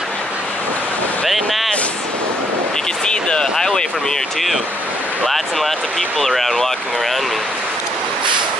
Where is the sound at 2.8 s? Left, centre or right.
Left.